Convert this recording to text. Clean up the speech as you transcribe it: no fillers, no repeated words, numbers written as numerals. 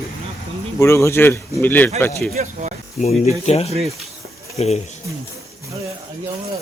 বুড়ো ঘোষের মিলের প্রাচীর মন্দিরটা।